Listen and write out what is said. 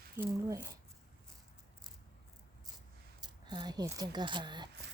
จริงด้วย หาเห็ดจังก็หา